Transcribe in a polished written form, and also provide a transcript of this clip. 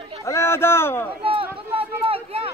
Allez, Adam.